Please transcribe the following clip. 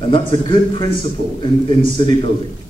And that's a good principle in city building.